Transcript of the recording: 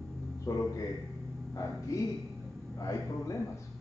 Solo que aquí hay problemas.